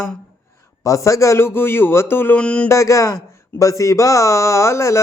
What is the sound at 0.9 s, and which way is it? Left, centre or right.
Speech, left.